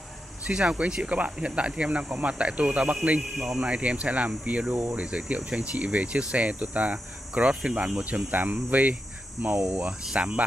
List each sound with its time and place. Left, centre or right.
0.5 s speech: centre
3.2 s speech: centre
3.6 s speech: right